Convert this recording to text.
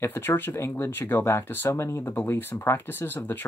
If the Church of England should go back to so many of the beliefs and practices of the